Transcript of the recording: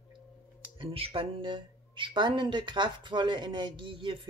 Eine spannende, spannende, kraftvolle Energie hier für